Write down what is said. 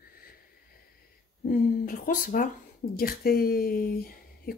N lqusba, ggiɣ-t i